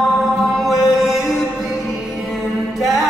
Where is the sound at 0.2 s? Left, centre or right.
Centre.